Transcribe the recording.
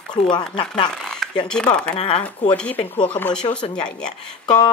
ครัวหนักๆ อย่างที่บอกนะคะ ครัวที่เป็นครัว commercial ส่วนใหญ่เนี่ยก็